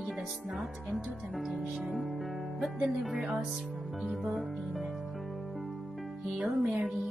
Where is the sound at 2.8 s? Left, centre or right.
Right.